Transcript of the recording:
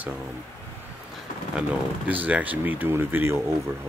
I know this is actually me doing a video over. I